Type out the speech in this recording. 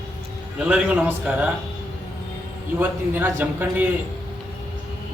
ಎಲ್ಲರಿಗೂ ನಮಸ್ಕಾರ. ಇವತ್ತಿನ ದಿನ ಜಮಖಂಡಿ.